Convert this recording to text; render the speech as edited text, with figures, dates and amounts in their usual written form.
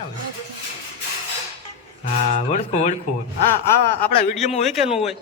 હા, વળખો વળખો. આ આપણા વિડીયોમાં હોય કે ન હોય?